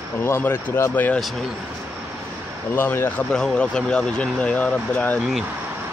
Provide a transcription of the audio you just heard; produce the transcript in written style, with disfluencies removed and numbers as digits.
اللهم رد ترابه يا إسماعيل، اللهم اجعل قبره روضة من رياض الجنة يا رب العالمين.